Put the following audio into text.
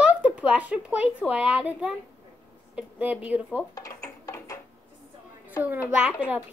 Love the pressure plates, so I added them. They're beautiful. So we're going to wrap it up.